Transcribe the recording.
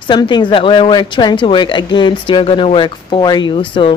Some things that we're trying to work against, you're going to work for you. So